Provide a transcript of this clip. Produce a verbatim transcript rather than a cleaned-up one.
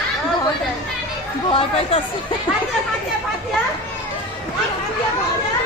ভয় পাইতাছে।